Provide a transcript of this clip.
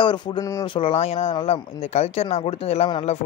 ஒரு ஃபுட்டுன்னு சொல்லலாம். ஏன்னா நல்லா இந்த கல்ச்சர் நான் கொடுத்தது எல்லாமே நல்ல ஃபுட்.